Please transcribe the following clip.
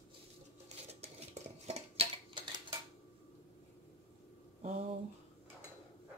Oh.